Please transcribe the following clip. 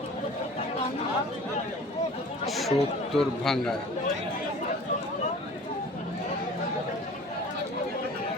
70 ভাঙ্গায়।